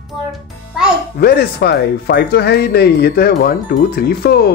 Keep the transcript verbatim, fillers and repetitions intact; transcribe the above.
Four, five. Where is five? Five तो है ही नहीं, ये तो है one two three four.